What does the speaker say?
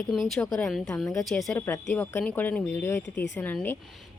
మించి ఒకరు ఎంత అందంగా చేశారో ప్రతి ఒక్కరిని కూడా నేను వీడియో అయితే తీసానండి.